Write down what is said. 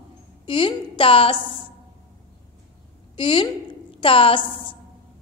Une tasse. Une tasse.